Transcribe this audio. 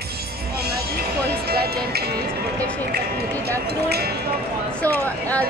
Almighty for His guidance and His protection that He lead us through. So.